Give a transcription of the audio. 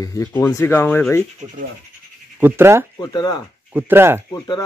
ये कौन सी गांव है भाई? कुतरा। कुतरा? कुतरा। कुतरा। कुतरा।